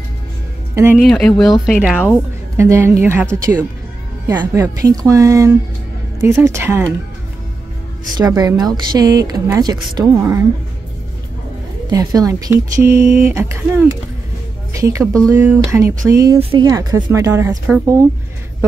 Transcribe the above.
And then, you know, it will fade out, and then you have the tube. Yeah, we have pink one. These are 10. Strawberry milkshake, a magic storm. They have feeling peachy, a kind of peekaboo, honey please. So yeah, because my daughter has purple. But